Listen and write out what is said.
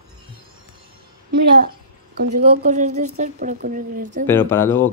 Mira, consigo cosas de estas para conseguir esto. Pero para luego.